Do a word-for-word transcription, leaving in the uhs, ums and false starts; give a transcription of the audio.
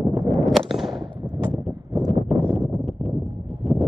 (no speech)